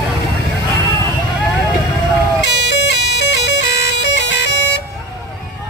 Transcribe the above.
(no speech)